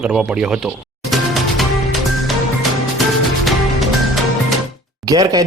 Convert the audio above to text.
કરવો પડ્યો હતો. ગેરકાયદે.